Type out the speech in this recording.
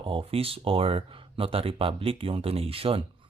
Office or notary public yung donation.